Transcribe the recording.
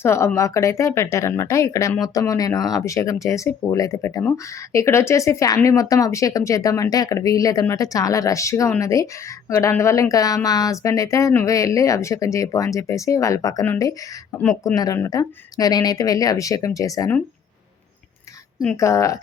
So అక్కడైతే పెట్టారనమాట. ఇక్కడ మొత్తము నేను అభిషేకం చేసి పూలు అయితే పెట్టాము. ఇక్కడ వచ్చేసి ఫ్యామిలీ మొత్తం అభిషేకం చేద్దామంటే అక్కడ వీల్లేదనమాట, చాలా రష్గా ఉన్నది అక్కడ. అందువల్ల ఇంకా మా హస్బెండ్ అయితే నువ్వే వెళ్ళి అభిషేకం చేయపో అని చెప్పేసి వాళ్ళ పక్క నుండి మొక్కున్నారనమాట. నేనైతే వెళ్ళి అభిషేకం చేశాను. ఇంకా.